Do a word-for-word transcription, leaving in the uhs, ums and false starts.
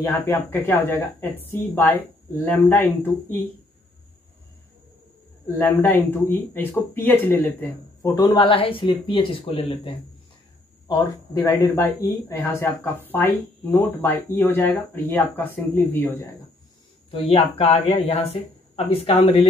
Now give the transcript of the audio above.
यहाँ पे आपका क्या हो जाएगा, H C by lambda into E, lambda into E, इसको पी एच ले लेते हैं, फोटोन वाला है इसलिए पी एच इसको ले लेते हैं, और divided by E, यहाँ से आपका phi note by ई हो जाएगा और ये आपका सिंपली we हो जाएगा। तो ये आपका आ गया यहाँ से। अब इसका हम रिले।